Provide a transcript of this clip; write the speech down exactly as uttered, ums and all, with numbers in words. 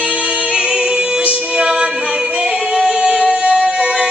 Wish me on my way.